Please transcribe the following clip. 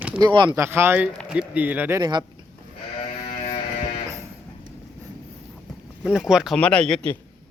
นี่อ้อมตะไคร้ดิบดีแล้วเด้นี่ครับ มันขวดเข้ามาได้อยู่ติ